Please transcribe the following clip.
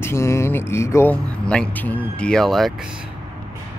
Eagle 19 DLX.